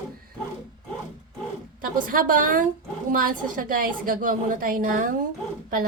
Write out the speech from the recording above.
Tapos habang umaalsa siya guys, gagawa muna tayo ng